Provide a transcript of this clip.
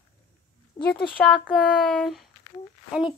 Just a shotgun. Anything.